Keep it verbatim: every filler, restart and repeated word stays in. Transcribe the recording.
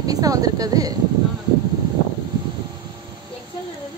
Piece தான் வந்திருக்குது.